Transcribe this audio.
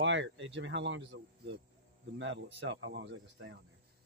Wire. Hey, Jimmy, how long does the metal itself, how long is it going to stay on there?